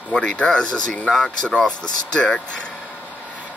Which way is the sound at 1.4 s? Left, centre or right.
Centre.